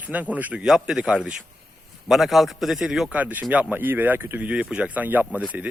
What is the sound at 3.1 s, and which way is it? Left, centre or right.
Speech, right.